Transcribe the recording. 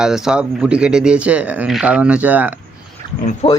আর সব গুটি কেটে দিয়েছে, কারণ হচ্ছে।